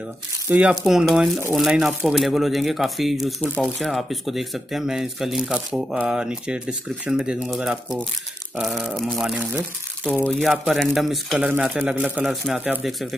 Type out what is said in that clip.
तो ये आपको ऑनलाइन आपको अवेलेबल हो जाएंगे। काफ़ी यूजफुल पाउच है, आप इसको देख सकते हैं। मैं इसका लिंक आपको नीचे डिस्क्रिप्शन में दे दूंगा अगर आपको मंगवाने होंगे। तो ये आपका रैंडम इस कलर में आता है, अलग अलग कलर्स में आते हैं, आप देख सकते हैं।